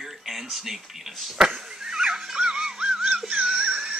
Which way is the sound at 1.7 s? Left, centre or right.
Right.